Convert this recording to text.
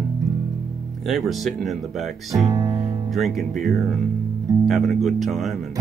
They were sitting in the back seat, drinking beer and having a good time. And